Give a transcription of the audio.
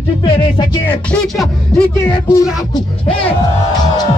Diferença, quem é pica e quem é buraco. É!